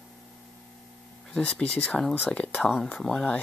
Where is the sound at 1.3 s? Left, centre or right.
Centre.